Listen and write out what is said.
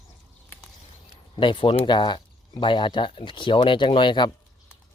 ได้ฝนกับใบอาจจะเขียวในจังหน่อยครับ